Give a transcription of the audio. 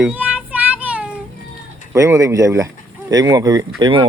ဘိန်းမုန့်သိပ်မကြိုက်ဘူးလား။ဘိန်းမုန့်ကဘိန်းမုန့်။